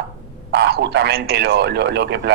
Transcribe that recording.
a justamente lo que